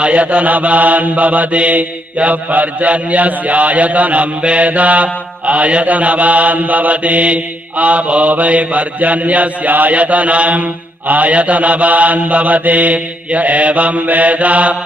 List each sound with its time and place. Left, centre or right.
0.0 s mantra: right